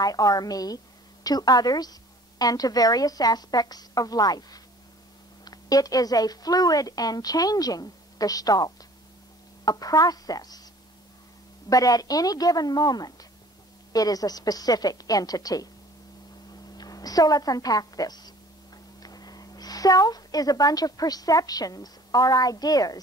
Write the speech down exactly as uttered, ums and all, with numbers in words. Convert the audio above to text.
I or me to others and to various aspects of life. It is a fluid and changing gestalt, a process, but at any given moment, it is a specific entity. So let's unpack this. Self is a bunch of perceptions or ideas.